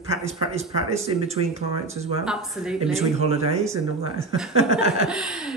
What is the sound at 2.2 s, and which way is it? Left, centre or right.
Speech, centre.